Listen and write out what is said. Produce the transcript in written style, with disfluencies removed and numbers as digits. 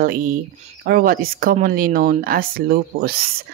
or what is commonly known as lupus.